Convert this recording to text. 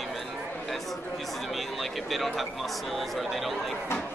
Men as pieces of meat, and like if they don't have muscles or they don't like.